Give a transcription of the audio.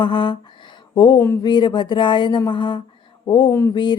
ॐ वीरभद्राय नमः. ॐ वीर.